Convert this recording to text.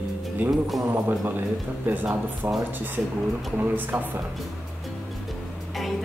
Lindo como uma borboleta, pesado, forte e seguro como um escafandro. Aí.